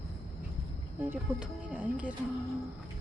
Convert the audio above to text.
일이 보통 일이 아닌게라.